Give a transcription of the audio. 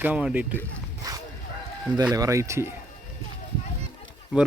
വേണ്ടിയിട്ട്. എന്താല്ലേ വെറൈറ്റി.